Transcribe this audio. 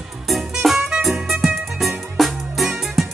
(no speech)